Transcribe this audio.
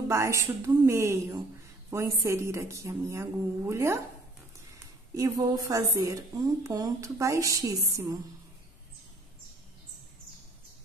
Baixo do meio. Vou inserir aqui a minha agulha e vou fazer um ponto baixíssimo.